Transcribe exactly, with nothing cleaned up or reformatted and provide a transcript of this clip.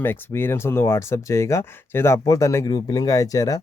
Experience ഒന്ന് WhatsApp ചെയ്യുക. ചെയ്ത് അപ്പോൾ തന്നെ ഗ്രൂപ്പ് ലിങ്ക് അയച്ചു തരാം.